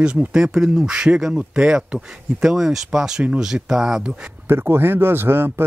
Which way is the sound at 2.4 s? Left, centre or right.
Centre.